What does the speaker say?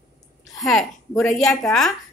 है। गोरैया का।